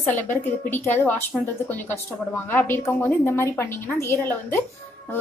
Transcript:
சில பேருக்கு இது பிடிக்காது, வாஷ் பண்ணுறது கொஞ்சம் கஷ்டப்படுவாங்க. அப்படி இருக்கவங்க வந்து இந்த மாதிரி பண்ணீங்கன்னா அந்த ஈரலை வந்து